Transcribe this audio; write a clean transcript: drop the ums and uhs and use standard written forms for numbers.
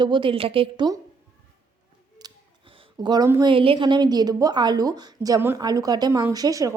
দেবো তেলটাকে একটু গরম হয়ে এলে এখানে আমি দিয়ে দেবো আলু, যেমন আলু কাটে মাংসে সেরকম।